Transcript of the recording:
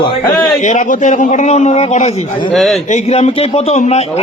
এর আগে তো এরকম ঘটনা অন্যরা ঘটাইছি, এই গ্রামে কে প্রথম না?